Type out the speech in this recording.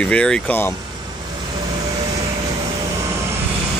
Very calm.